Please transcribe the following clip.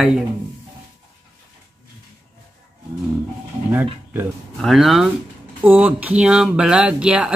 نٹ۔ ہنا، اوہ اکھیاں بھلا کیا۔